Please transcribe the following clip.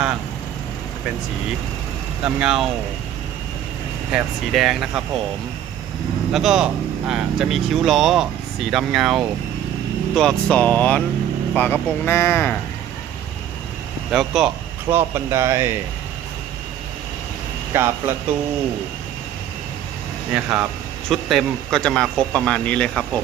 าง จะเป็นสี ดำเงา แถบสีแดงนะครับผม แล้วก็จะมีคิ้วล้อสีดำเงา ตัวอักษรฝากระโปรงหน้า แล้วก็ครอบบันได กาบประตู เนี่ยครับ ชุดเต็มก็จะมาครบประมาณนี้เลยครับผม